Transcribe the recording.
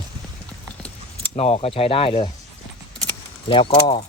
หน่อก็ใช้ได้เลย แล้วก็